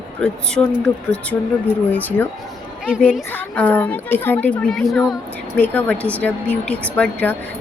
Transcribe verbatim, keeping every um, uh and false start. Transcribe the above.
প্রচণ্ড প্রচণ্ড ভিড় হয়েছিল। ইভেন এখানটায় বিভিন্ন মেকআপ আর্টিস্টরা, বিউটি এক্সপার্টরা।